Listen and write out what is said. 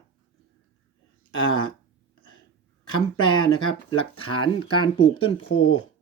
คำแปลนะครับ หลักฐานการปลูกต้นโพ